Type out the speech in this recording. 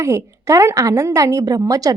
आहे, कारण आनंदाने ब्रह्मचर्य.